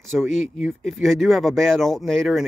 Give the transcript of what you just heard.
So if you do have a bad alternator and